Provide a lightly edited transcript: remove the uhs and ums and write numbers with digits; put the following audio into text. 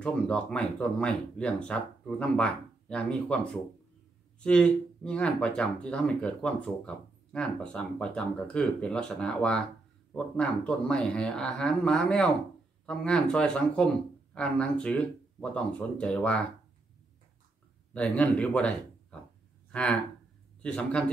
ชมดอกไม้ต้นไม้ เลี้ยงสัตว์อยู่นำบ้านอย่างมีความสุข สี่ มีงานประจำที่ทำให้เกิดความสุขครับ งานประจำก็คือเป็นลักษณะว่ารดน้ำต้นไม้ ให้อาหารหมาแมว ทำงานช่วยสังคม อ่านหนังสือ บ่ต้องสนใจว่าได้เงินหรือบ่ได้ครับ ห้า ที่สำคัญ